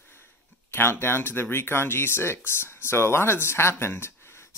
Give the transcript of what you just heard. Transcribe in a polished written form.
Countdown to the Recon G6. So a lot of this happened.